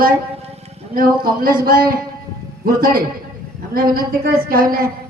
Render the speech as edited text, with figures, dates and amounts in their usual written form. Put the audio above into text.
એમને હું કમલેશભાઈ ગુરથડી એમને વિનંતી કરીશ કે આવીને.